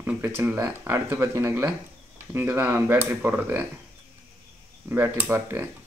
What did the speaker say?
ஒன்றும் பிரச்சனை இல்லை. அடுத்து பார்த்தீங்கன்னாக்கல இங்கே தான் பேட்ரி போடுறது, பேட்ரி பார்ட்டு.